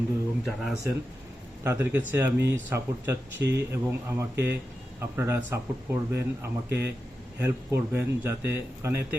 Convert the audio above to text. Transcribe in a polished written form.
এবং যারা আছেন তাদের কাছে আমি সাপোর্ট চাচ্ছি এবং আমাকে আপনারা সাপোর্ট করবেন, আমাকে হেল্প করবেন, যাতে কারণ এতে।